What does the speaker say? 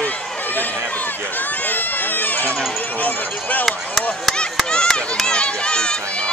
They didn't have it together. 7 minutes, you got 3 timeouts.